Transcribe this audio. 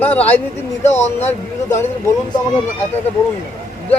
রাজনীতির নেতা অন্যায়ের বিরুদ্ধে দাঁড়িয়ে বলুন তো আমাকে, একটা একটা বলুন না। দু।